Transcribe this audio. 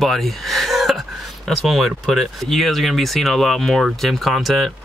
Body. That's one way to put it. You guys are gonna be seeing a lot more gym content.